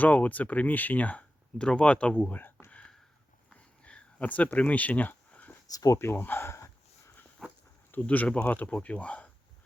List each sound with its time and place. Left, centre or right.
0.0 s speech: left
2.6 s whispering: left
3.5 s a sound: centre
5.7 s speech: left
6.0 s speech: left
7.4 s insect: centre
8.0 s speech: left